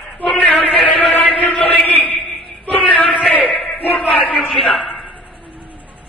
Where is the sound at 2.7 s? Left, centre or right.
Left.